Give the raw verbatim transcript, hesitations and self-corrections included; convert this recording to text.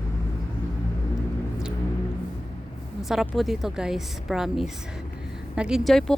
Ang sarap po dito, guys, promise. Nag-enjoy po.